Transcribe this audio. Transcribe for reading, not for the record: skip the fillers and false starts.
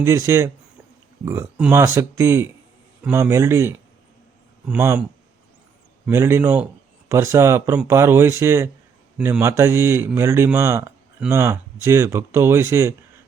મંદિર છે. મા શક્તિ, મા મેલડી, મા મેલડીનો પરસા અપરંપાર હોય છે ને માતાજી મેલડીમાંના જે ભક્તો હોય છે.